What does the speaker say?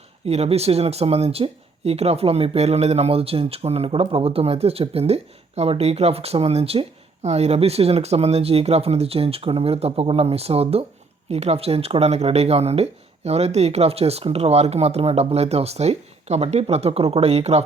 ఈ రబీ సీజన్కి సంబంధించి ఈ క్రాఫ్ట్లో మీ పేర్లు అనేది నమోదు చేయించుకోండి అని కూడా ప్రభుత్వం అయితే చెప్పింది. కాబట్టి ఈ క్రాఫ్ట్కి సంబంధించి, ఈ రబీ సీజన్కి సంబంధించి ఈ క్రాఫ్ట్ అనేది చేయించుకోండి. మీరు తప్పకుండా మిస్ అవ్వద్దు. ఈ క్రాఫ్ట్ చేయించుకోవడానికి రెడీగా ఉండండి. ఎవరైతే ఈ క్రాఫ్ట్ చేసుకుంటారో వారికి మాత్రమే డబ్బులు అయితే వస్తాయి. కాబట్టి ప్రతి ఒక్కరు కూడా ఈ క్రాఫ్ట్.